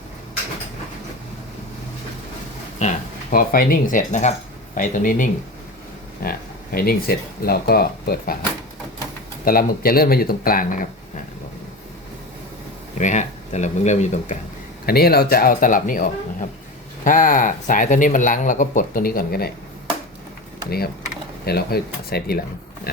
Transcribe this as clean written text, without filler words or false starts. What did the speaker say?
พอไฟนิ่งเสร็จนะครับ ไฟตรงนี้นิ่ง ไฟนิ่งเสร็จเราก็เปิดฝา ตลับหมึกจะเลื่อนมาอยู่ตรงกลางนะครับ เห็นไหมฮะตลับหมึกเลื่อนมาอยู่ตรงกลางคราวนี้เราจะเอาตลับนี้ออกนะครับ ถ้าสายตัวนี้มันลังเราก็ปลดตัวนี้ก่อนก็ได้ อันนี้ครับแต่เราค่อยใส่ทีหลัง